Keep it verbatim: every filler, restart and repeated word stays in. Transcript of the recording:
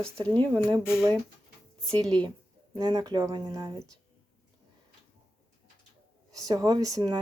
Остальні вони були цілі, не накльовані навіть. Всього вісімнадцять.